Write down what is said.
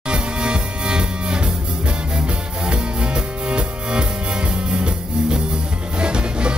(no speech)